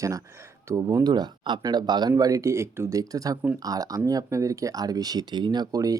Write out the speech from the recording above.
না। তো বন্ধুরা, আপনারা বাগান বাড়িটি একটু দেখতে থাকুন, আর আমি আপনাদেরকে আর বেশি দেরি না করে।